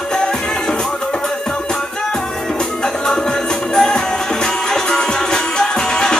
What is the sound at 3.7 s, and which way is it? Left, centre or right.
Music, centre.